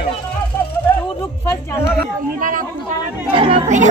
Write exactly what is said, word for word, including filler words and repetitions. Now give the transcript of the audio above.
तो वो लोग फंस जाते हैं।